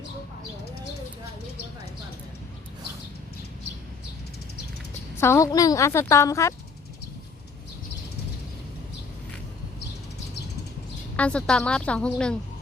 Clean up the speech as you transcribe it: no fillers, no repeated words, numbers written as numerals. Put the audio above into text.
261อัลสตอมครับ อันสตอมครับ261